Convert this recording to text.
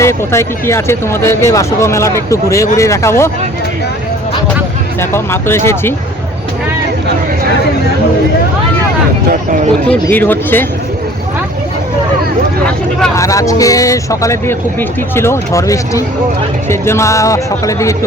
কোথায় কি কি আছে তোমাদেরকে বাসুগাঁও মেলাটা একটু ঘুরে ঘুরে দেখাবো। দেখো মাত্র এসেছি, প্রচুর ভিড় হচ্ছে। আর আজকে সকালের দিকে খুব বৃষ্টি ছিল, ঝড় বৃষ্টি, সেজন্য সকালের দিকে একটু।